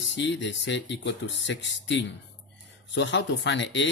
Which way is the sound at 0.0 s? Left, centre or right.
Left.